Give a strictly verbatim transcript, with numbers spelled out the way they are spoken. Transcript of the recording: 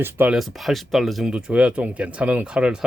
십 달러에서 팔십 달러 정도 줘야 좀 괜찮은 칼을 사.